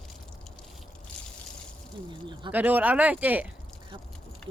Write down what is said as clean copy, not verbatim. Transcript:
มันหยังเหรอครับ กระโดดเอาเลยเจ๊ ครับ